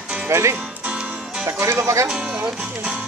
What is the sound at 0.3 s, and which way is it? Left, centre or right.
Speech, right.